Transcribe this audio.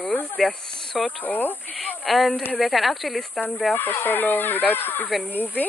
They are so tall and they can actually stand there for so long without even moving.